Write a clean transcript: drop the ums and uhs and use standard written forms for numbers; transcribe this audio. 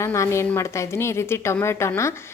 ನಾನು ಏನು ಮಾಡ್ತಾಯಿದ್ದೀನಿ, ಈ ರೀತಿ ಟೊಮೆಟೊನ.